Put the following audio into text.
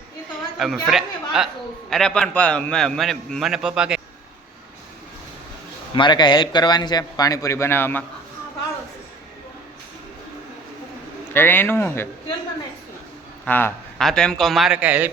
અરે પણ મને પપ્પા કે મારે કઈ હેલ્પ કરવાની છે પાણીપુરી બનાવવામાં? એટલે એનું શું છે? હા, તો એમ કહું, મારે કઈ હેલ્પ.